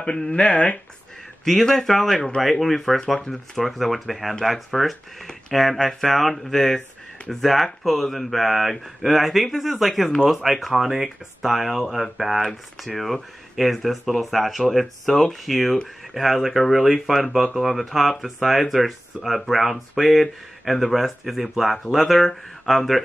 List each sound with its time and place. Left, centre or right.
0.0 s speech: centre
1.4 s speech: centre